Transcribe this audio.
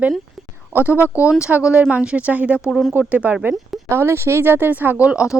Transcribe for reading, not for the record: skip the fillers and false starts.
অথবা কোন ছাগলের মাংসের চাহিদা পূরণ করতে পারবেন, তাহলে সেই জাতের ছাগল অথবা।